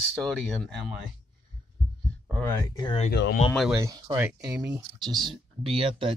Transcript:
Custodian, am I? All right, here I go. I'm on my way. All right, Amy, just be at that.